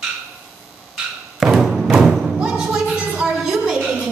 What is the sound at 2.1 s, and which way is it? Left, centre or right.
Thump, centre.